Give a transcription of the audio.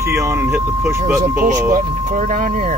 Key on and hit the push button below. There's a push button clear down here.